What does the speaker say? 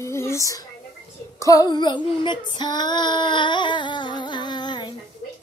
Is Corona time.